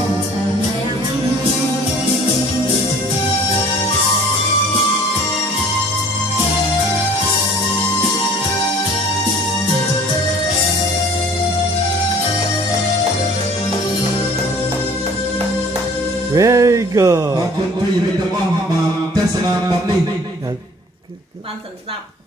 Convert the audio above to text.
Very good. អរគុណប្រិយមិត្តទាំងអស់បានទស្សនាបទនេះ បានសន្តាប់។